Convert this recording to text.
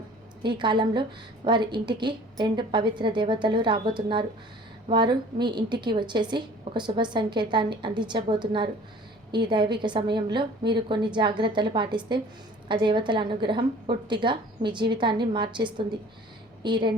ఈ కాలంలో వారి ఇంటికి రెండు పవిత్ర దేవతలు రాబోతున్నారు. వారు మీ ఇంటికి వచ్చేసి ఒక శుభ సంకేతాన్ని అందించబోతున్నారు. ఈ దైవిక సమయంలో మీరు కొన్ని జాగ్రత్తలు పాటిస్తే ఆ దేవతల అనుగ్రహం పూర్తిగా మీ జీవితాన్ని మార్చేస్తుంది. ఈ రెండు.